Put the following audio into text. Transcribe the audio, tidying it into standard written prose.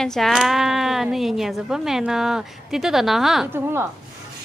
Sao nó nhẹ nhàng rồi bố mẹ nó đi tôi nó hả? Tôi không lọ.